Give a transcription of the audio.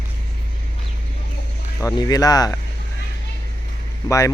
ตอนนี้เวลาบ่าย